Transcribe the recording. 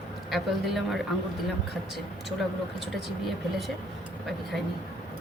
Apple দিলাম আর আঙ্গুর দিলাম, খাচ্ছে। ছোলাগুলো কিছুটা চিবিয়ে ফেলেছে, বাকি খায়নি।